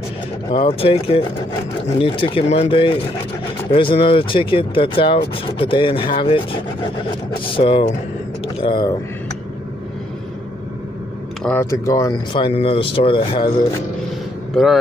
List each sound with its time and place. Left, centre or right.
0.5 s speech: left
7.5 s speech: left
11.4 s speech: centre
14.5 s speech: centre